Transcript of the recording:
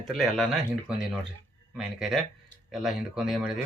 ಎಲ್ಲನ ಹಿಂಡ್ಕೊಂಡಿ ನೋಡ್ರಿ ಮಾವಿನಕಾಯಿ ಎಲ್ಲ ಹಿಂಡ್ಕೊಂಡು ಏನು ಮಾಡಿದ್ವಿ.